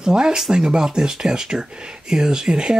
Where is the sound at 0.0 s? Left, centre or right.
Centre.